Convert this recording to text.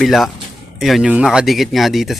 Kabila, yun yung nakadikit nga dito.